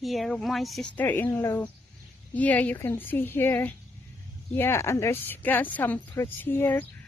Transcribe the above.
Here, my sister-in-law. Yeah, you can see here. Yeah, and there's got some fruits here.